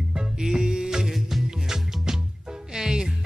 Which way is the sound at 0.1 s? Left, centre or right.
Right.